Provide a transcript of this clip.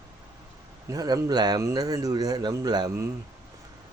นะแหลมๆนะท่านดูนะฮะแหลมๆ